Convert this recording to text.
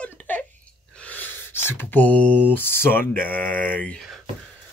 Super Bowl Sunday.